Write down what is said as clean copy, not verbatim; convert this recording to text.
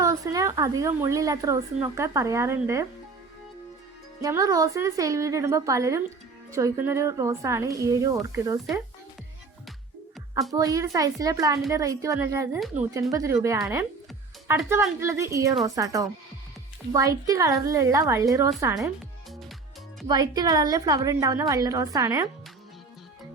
റോസിന് അധികം മുള്ളില്ലാത്ത റോസ് എന്നൊക്കെ പറയാറുണ്ട്. നമ്മൾ റോസിന് സെയിൽ വീഡിയോ ഇടുമ്പോൾ പലരും ചോദിക്കുന്നൊരു റോസാണ് ഈ ഒരു ഓർക്കിഡ് റോസ്. അപ്പോൾ ഈ ഒരു സൈസിലെ പ്ലാന്റിന്റെ റേറ്റ് വന്നിട്ടുള്ളത് 150 രൂപയാണ്. അടുത്ത് വന്നിട്ടുള്ളത് ഈ റോസാട്ടോ. വൈറ്റ് കളറിലുള്ള വള്ളി റോസാണ്. വൈറ്റ് കളറിൽ ഫ്ലവർ ഉണ്ടാവുന്ന വള്ളി റോസാണ്.